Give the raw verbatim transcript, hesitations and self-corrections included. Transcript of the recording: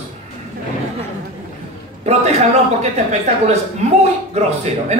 Protéjanlos porque este espectáculo es muy grosero. En